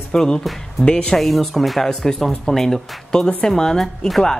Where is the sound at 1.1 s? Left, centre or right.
Centre.